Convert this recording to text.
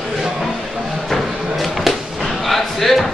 That's it.